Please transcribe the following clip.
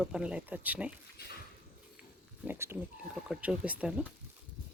పండ్లు అయితే వచ్చినాయి. నెక్స్ట్ మీకు ఇంకొకటి చూపిస్తాను.